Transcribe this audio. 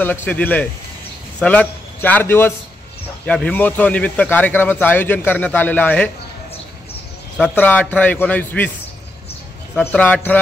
लक्ष दिलंय. सलग 4 दिवस या भीमोत्सव निमित्त कार्यक्रमाचं आयोजन करण्यात आलेलं आहे. 17, 18, 19, 20, 17, 18.